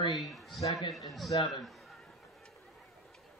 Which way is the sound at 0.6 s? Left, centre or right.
Left.